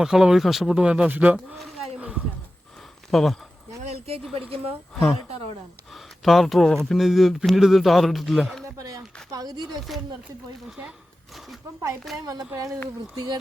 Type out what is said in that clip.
മക്കളെ വഴി കഷ്ടപ്പെട്ട് വേണ്ട ആവശ്യമില്ല. ഒരു കാര്യം മനസ്സിലാവും. പറ. ഞങ്ങൾ LKG പഠിക്കുമ്പോൾ ടാറിട്ട റോഡാണ്. ടാറിട്ട് റോഡാണ്. പിന്നെ ഇത് പിന്നീട് ഇത് ടാറിട്ടിട്ടില്ല. എന്താ പറയാ, പകുതിയിൽ വെച്ച് നിർത്തിപ്പോയി. പക്ഷെ ഇപ്പം പൈപ്പ് ലൈൻ വന്നപ്പോഴാണ് ഇത് വൃത്തികേട്.